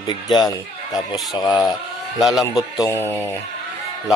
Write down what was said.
Dyan. Tapos saka lalambot tong.